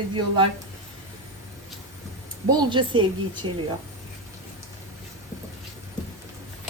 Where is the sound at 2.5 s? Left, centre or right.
Centre.